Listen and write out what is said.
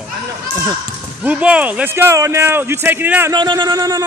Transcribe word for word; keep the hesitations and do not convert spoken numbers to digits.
Blue ball. Let's go, Arnell. You taking it out. No, no, no, no, no, no, no.